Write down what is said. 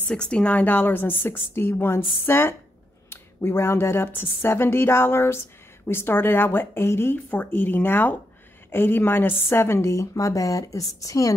$69.61. We round that up to $70. We started out with 80 for eating out. 80 minus 70, my bad, is $10.